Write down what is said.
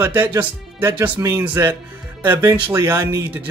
But that just means that eventually I need to